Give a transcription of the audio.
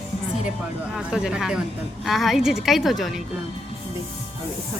ಸೀರೆ ಪಾಡುವ. ತೋಜನ. ಕಟ್ಟೆ ಅಂತಲ್ಲ. ಹಾ ಹಾ ಇಜ್ಜಿ, ಕೈ ತೋಜೋ ನಿಂಕು. ಇದೆ.